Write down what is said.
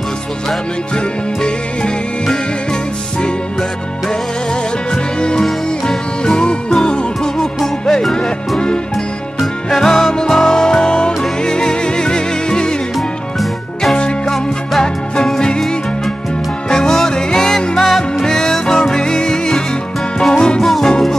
This was happening to me. Seemed like a bad dream. Ooh, baby, and I'm lonely. If she comes back to me, it would end my misery. Ooh.